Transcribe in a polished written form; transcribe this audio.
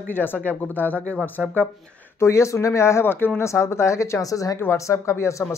की, जैसा कि आपको बताया था कि व्हाट्सएप का तो ये सुनने में आया है, वाकई उन्होंने साथ बताया कि चांसेस हैं कि व्हाट्सएप का भी ऐसा।